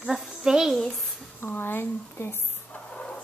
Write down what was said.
The face on this.